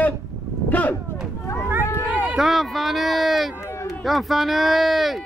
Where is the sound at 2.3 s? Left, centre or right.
Centre.